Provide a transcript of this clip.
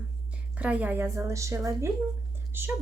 Края я залишила вільні, щоб